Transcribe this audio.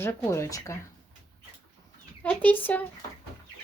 Вже курочка. А ти що?